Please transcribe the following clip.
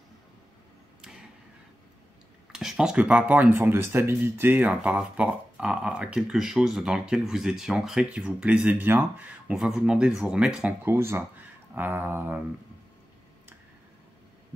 Je pense que par rapport à une forme de stabilité, hein, par rapport à quelque chose dans lequel vous étiez ancré, qui vous plaisait bien, on va vous demander de vous remettre en cause.